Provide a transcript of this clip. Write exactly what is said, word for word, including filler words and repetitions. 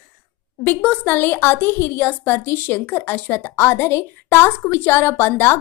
Big ಬಾಸ್ನಲ್ಲಿ ಅತಿ ಹಿರಿಯ ಸ್ಪರ್ಧಿ ಶಂಕರ್ ಅಶ್ವಥ್. ಆದರೆ ಟಾಸ್ಕ್ ವಿಚಾರ ಬಂದಾಗ.